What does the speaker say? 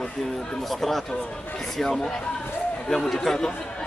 Dimostrato chi siamo, abbiamo giocato.